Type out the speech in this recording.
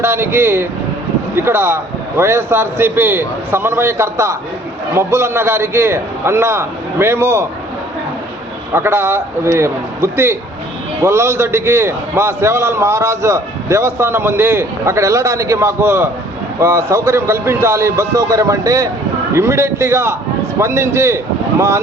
దానికి ఇక్కడ వైఎస్ఆర్సిపి సమన్వయకర్త మబ్బులన్న గారికి, అన్న మేము అక్కడ గుత్తి గొల్లల దొడ్డికి మా సేవాలాల్ మహారాజ్ దేవస్థానం ఉంది, అక్కడ వెళ్ళడానికి మాకు సౌకర్యం కల్పించాలి, బస్ సౌకర్యం అంటే ఇమ్మీడియట్లీగా స్పందించి మా.